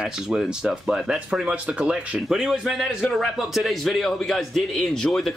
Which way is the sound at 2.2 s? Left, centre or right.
Centre.